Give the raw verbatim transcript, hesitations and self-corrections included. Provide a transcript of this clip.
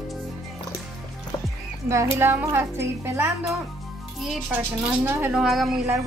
Así la vamos a seguir pelando y para que no, no se nos haga muy largo.